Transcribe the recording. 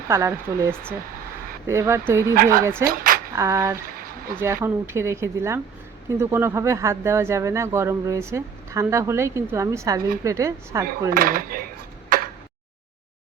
Colour চলে এসছে। তো এবার তৈরি হয়ে গেছে। আর এই যে এখন উঠিয়ে রেখে দিলাম, কিন্তু কোনোভাবে হাত দেওয়া যাবে না, গরম রয়েছে। ঠান্ডা হলেই কিন্তু আমি সার্ভিং প্লেটে সার্ভ করে নেব।